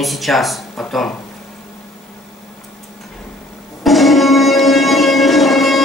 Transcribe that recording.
Не сейчас, потом.